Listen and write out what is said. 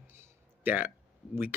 that we